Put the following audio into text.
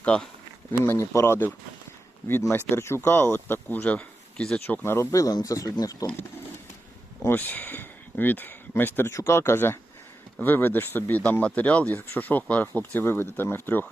Він мені порадив від Майстерчука, от таку вже кізячок наробили, але це суть не в тому. Ось від Майстерчука каже, виведеш собі там матеріал, якщо що, каже, хлопці, виведете, ми втрьох.